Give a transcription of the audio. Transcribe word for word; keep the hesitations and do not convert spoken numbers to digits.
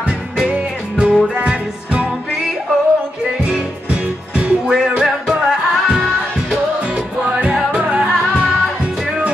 And they know that it's gonna be okay. Wherever I go, whatever I do.